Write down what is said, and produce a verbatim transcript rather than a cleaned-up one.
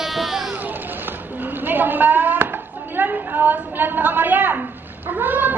Ini kembar sembilan, oh, sembilan tahun Mariam.